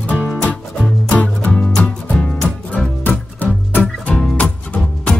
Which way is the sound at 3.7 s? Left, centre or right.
Left.